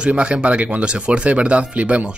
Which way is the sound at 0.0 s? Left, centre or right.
Right.